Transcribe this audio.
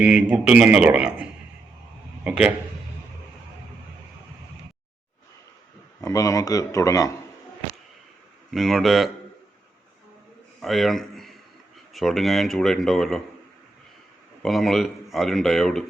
ഇൻപുട്ടിൽ തന്നെ തുടങ്ങാം. ഓക്കെ, അപ്പോൾ നമുക്ക് തുടങ്ങാം. നിങ്ങളുടെ soldering iron ചൂടായിട്ടുണ്ടാവുമല്ലോ. അപ്പോൾ നമ്മൾ ആദ്യം ഡയോഡ്.